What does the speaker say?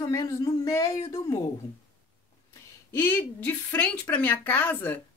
Ou menos no meio do morro. E de frente para minha casa,